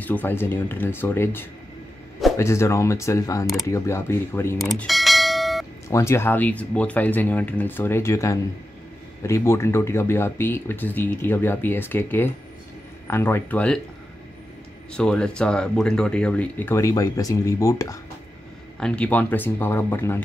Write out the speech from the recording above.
Two files in your internal storage, which is the ROM itself and the TWRP recovery image. Once you have these both files in your internal storage, you can reboot into TWRP, which is the TWRP SKK Android 12. So let's boot into TWRP recovery by pressing reboot and keep on pressing power up button.